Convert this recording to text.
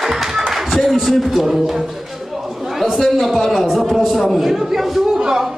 Chcieli szybko. No. Następna para, zapraszamy. Lubią długo.